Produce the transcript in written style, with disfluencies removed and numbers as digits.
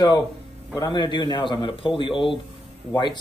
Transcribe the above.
So what I'm going to do now is I'm going to pull the old white